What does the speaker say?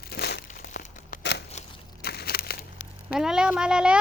มาเร็วๆ มาเร็